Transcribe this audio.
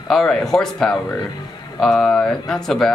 All right, horsepower. Not so bad.